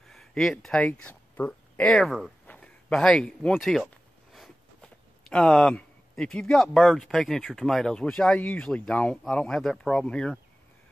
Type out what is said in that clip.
It takes forever. But hey, one tip. If you've got birds pecking at your tomatoes, which I usually don't, I don't have that problem here.